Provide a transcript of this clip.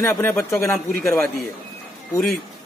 अपने बच्चों के नाम पूरी करवा दी है पूरी।